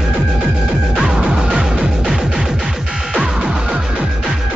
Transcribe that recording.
(no speech)